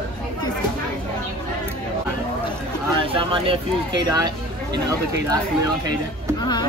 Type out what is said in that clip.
All right, shout out my nephews K Dot and the other K Dot, Khalil and Kaden.